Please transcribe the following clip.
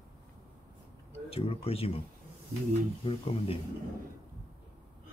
저걸 끄지 뭐. 이걸 끄면 돼요.